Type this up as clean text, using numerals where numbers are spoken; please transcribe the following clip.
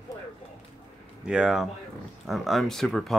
Yeah, I'm super pumped.